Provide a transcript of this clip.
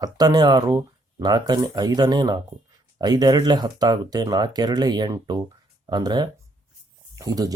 10ನೇ 6, ನಾಲ್ಕನೇ ಐದನೇ 4, ಐದೆರಡಲೆ 10 ಆಗುತ್ತೆ, ನಾಲ್ಕೆರಡಲೆ 8. ಅಂದರೆ ಇದು.